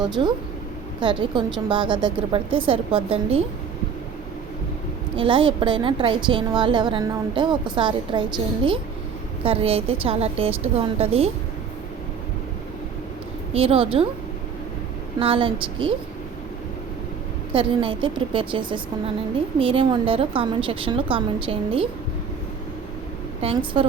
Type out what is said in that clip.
రోజు కర్రీ కొంచెం బాగా దగ్గర పడితే సరిపోద్దండి. ఇలా ఎప్పుడైనా ట్రై చేయని వాళ్ళు ఎవరన్నా ఉంటే ఒకసారి ట్రై చేయండి. కర్రీ అయితే చాలా టేస్ట్గా ఉంటుంది. ఈరోజు నా లంచ్కి కర్రీని అయితే ప్రిపేర్ చేసేసుకున్నానండి. మీరేం వండారో కామెంట్ సెక్షన్లో కామెంట్ చేయండి. Thanks for.